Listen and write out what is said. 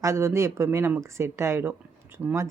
அது வந்து எப்போவுமே நமக்கு செட் ஆகிடும். சும்மா.